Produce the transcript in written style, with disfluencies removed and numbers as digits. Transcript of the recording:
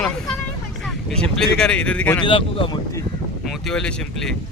ये शिंपले दिखा रे, इधर दिखा ना. मोती दाखवू का मोती? मोती वाले शिंपले.